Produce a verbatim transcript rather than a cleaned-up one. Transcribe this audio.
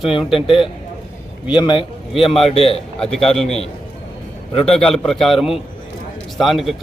ఏమిటంటే, విఎంఐ విఎంఆర్డిఏ అధికారులని ప్రోటోకాల్ ప్రకారము స్థానిక.